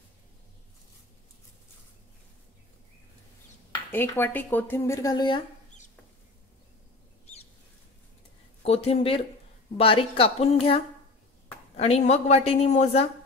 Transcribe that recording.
एक वाटी कोथिंबीर घालूया. कोथिंबीर बारीक कापून घ्या आणि मग वाटीनी मोजा.